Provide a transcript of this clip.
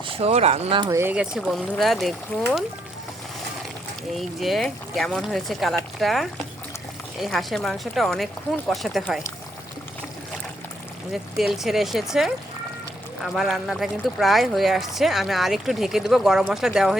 রান্না হয়ে গেছে বন্ধুরা, দেখুন এই যে কেমন হয়েছে কালারটা। এই হাঁসের মাংসটা অনেকক্ষণ কষাতে হয়, যে তেল ছেড়ে এসেছে। আমার রান্নাটা কিন্তু প্রায় হয়ে আসছে। আমি আর একটু ঢেকে দেবো, গরম মশলা দেওয়া।